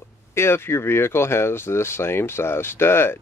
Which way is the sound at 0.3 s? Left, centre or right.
Left.